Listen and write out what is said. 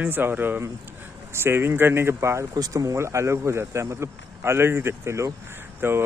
और शेविंग करने के बाद कुछ तो माहौल अलग हो जाता है, मतलब अलग ही देखते लोग। तो।